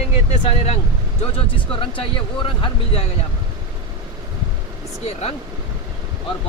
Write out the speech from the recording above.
इतने सारे रंग, जो जो चीज़ को रंग चाहिए वो रंग हर मिल जाएगा यहाँ पर। इसके रंग और।